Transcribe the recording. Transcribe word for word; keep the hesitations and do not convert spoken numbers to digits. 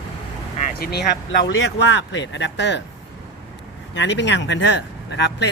อ่าชิ้นนี้ครับ เราเรียกว่า plate adapter งานนี้เป็นงานของ Panther นะครับ plate.